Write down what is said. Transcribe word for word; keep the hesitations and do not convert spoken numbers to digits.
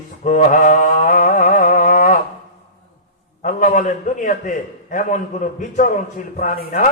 আল্লাহ বলেন, দুনিয়াতে এমন কোন বিচরণশীল প্রাণী না।